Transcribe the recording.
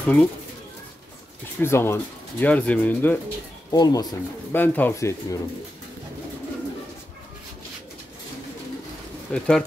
Suluk hiçbir zaman yer zemininde olmasın. Ben tavsiye etmiyorum. Ve